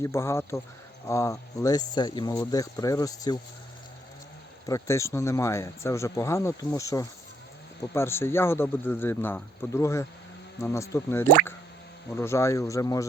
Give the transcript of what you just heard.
Багато, а листя і молодих приростів практично немає. Це вже погано, тому що, по-перше, ягода буде дрібна, по-друге, на наступний рік урожаю вже може.